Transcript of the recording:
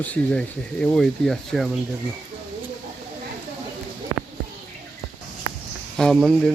ઘૂસી જાય છે, એવો ઇતિહાસ છે આ મંદિરનો. આ મંદિર.